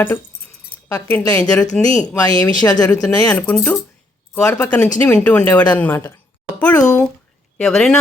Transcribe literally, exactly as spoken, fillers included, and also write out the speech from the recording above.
పక్కింట్లో ఏం జరుగుతుంది, వా ఏ విషయాలు జరుగుతున్నాయి అనుకుంటూ గోడ పక్క నుంచి వింటూ ఉండేవాడు అనమాట. అప్పుడు ఎవరైనా.